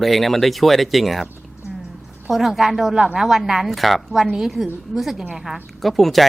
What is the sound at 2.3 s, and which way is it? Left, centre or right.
Speech, centre.